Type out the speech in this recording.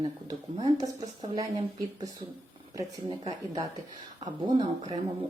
Документа з проставлянням підпису працівника і дати або на окремому.